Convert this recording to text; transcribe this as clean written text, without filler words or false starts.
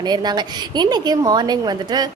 பண்ணியிருந்தாங்க. இன்னைக்கு மார்னிங் வந்துட்டு.